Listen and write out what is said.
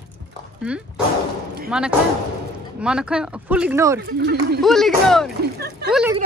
مانا کھایا؟ مانا کھایا؟ Full ignore, full ignore, full ignore.